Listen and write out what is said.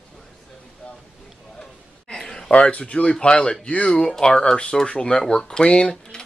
All right, so Julie Pilat, you are our social network queen.